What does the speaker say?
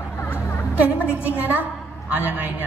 แกนี่มันจริงๆเลยนะ เอายังไงเนี่ย